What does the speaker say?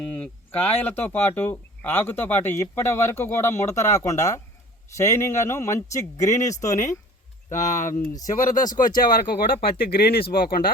కాయలతో పాటు ఆకుతో పాటు ఇప్పటి వరకు కూడా ముడత రాకుండా షైనింగ్ అను మంచి గ్రీనిస్తోని చివరి దశకు వచ్చే వరకు కూడా పత్తి గ్రీనిష్ పోకుండా.